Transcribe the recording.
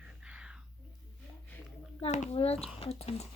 난 몰라줄 것 같은데.